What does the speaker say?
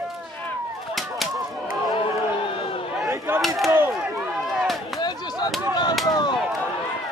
Rękawicą! Jedziesz, Admiraldo!